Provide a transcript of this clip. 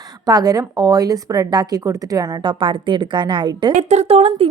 പകരം ഓയിൽ സ്പ്രെഡാക്കി കൊടുത്തിട്ട് വേണം കേട്ടോ പരത്തിയെടുക്കാനായിട്ട്. എത്രത്തോളം